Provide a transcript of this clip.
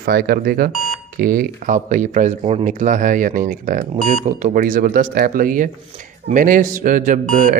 कर देगा कि आपका ये प्राइस बॉन्ड निकला है या नहीं निकला है। मुझे तो बड़ी ज़बरदस्त ऐप लगी है। मैंने जब।